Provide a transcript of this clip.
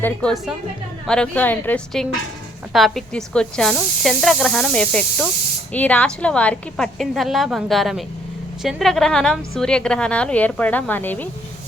అందరి కోసం మరొక ఇంట్రెస్టింగ్ టాపిక్ తీసుకొచ్చాను. చంద్రగ్రహణం ఎఫెక్టు ఈ రాశుల వారికి పట్టిందల్లా బంగారమే. చంద్రగ్రహణం, సూర్యగ్రహణాలు ఏర్పడడం అనేవి.